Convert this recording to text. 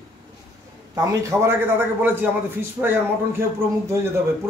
তা আমি খাবার আগে দাদাকে বলেছি আমাদের ফিশ ফ্রাই আর মটন খেয়ে পুরো মুগ্ধ হয়ে যেতে হবে। পুরো।